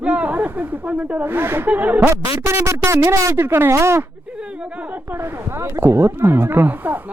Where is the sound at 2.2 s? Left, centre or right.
Right.